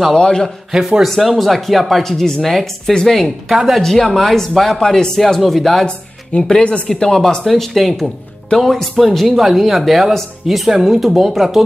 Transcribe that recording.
Na loja, reforçamos aqui a parte de snacks. Vocês veem, cada dia mais vai aparecer as novidades, empresas que estão há bastante tempo estão expandindo a linha delas, e isso é muito bom para todo